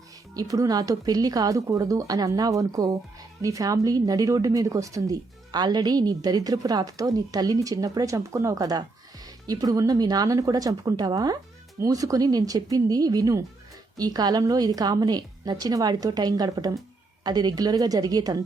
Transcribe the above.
ఇప్పుడు నాతో పెళ్లి కాదు కూడదు అని అన్నావనుకో, నీ ఫ్యామిలీ నడి రోడ్డు మీదకి వస్తుంది. ఆల్రెడీ నీ దరిద్రపు రాతతో నీ తల్లిని చిన్నప్పుడే చంపుకున్నావు కదా, ఇప్పుడు ఉన్న మీ నాన్నను కూడా చంపుకుంటావా? మూసుకొని నేను చెప్పింది విను. ఈ కాలంలో ఇది కామనే, నచ్చిన వాడితో టైం గడపటం. అది రెగ్యులర్గా జరిగే.